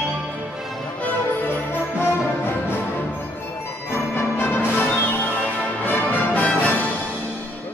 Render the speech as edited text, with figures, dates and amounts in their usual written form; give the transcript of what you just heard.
(no speech)